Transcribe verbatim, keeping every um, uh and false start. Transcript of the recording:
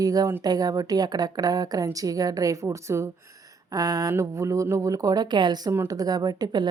ఉంటాయి కాబట్టి అక్కడక్కడ క్రంచీగా డ్రై ఫ్రూట్స్, నువ్వులు నువ్వులు కూడా కాల్షియం ఉంటుంది కాబట్టి పిల్లలు.